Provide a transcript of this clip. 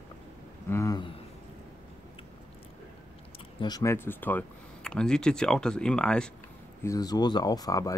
Der Schmelz ist toll. Man sieht jetzt hier auch, dass im Eis diese Soße auch verarbeitet.